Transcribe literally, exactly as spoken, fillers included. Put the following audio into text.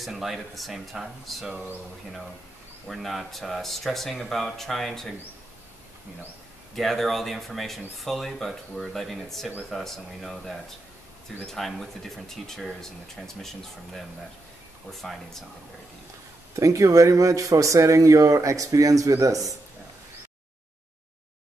And light at the same time. So, you know, we're not uh, stressing about trying to, you know, gather all the information fully, but we're letting it sit with us, and we know that through the time with the different teachers and the transmissions from them that we're finding something very deep. Thank you very much for sharing your experience with us. Yeah.